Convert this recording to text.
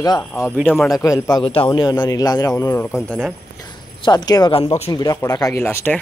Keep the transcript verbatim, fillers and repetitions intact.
Video ಮಾಡೋಕ್ಕೂ help ಆಗುತ್ತೆ. ಅವನೇ ನಾನು ಇಲ್ಲ ಅಂದರೆ ಅವನು ನೋಡ್ಕೊತಾನೆ. ಸೊ ಅದಕ್ಕೆ ಇವಾಗ ಅನ್ಬಾಕ್ಸಿಂಗ್ ವೀಡಿಯೋ ಕೊಡೋಕ್ಕಾಗಿಲ್ಲ ಅಷ್ಟೇ.